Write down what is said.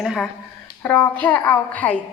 นะคะ รอแค่เอาไข่